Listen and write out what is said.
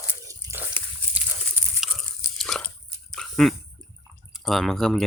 อืม อร่อยมันเครื่องมันเยอะ